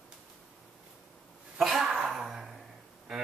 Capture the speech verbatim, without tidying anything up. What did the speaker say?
아하!